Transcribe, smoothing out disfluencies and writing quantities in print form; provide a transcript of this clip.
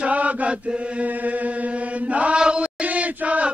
Agate ntawe uyica.